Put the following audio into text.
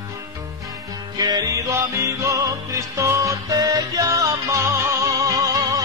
Querido amigo, Cristo te llama.